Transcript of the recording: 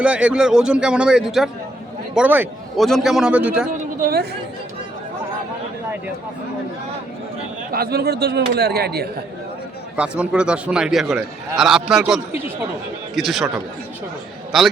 এগুলোর ওজন কেমন হবে এই দুটার? বড় ভাই, ওজন কেমন হবে দুইটা? ওজন কত হবে? 5 মণ করে 10 মণ বলে আর কি আইডিয়া। 5 মণ করে 10 মণ আইডিয়া করে। আর আপনার কত? কিছু শর্ট হবে। কিছু শর্ট হবে। তাহলে।